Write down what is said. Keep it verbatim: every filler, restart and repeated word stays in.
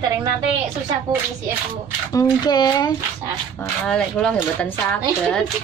Dereng nate susah, Bu, ngisi, Bu. Nggih. Susah. Wah, lek kula nggih mboten saged.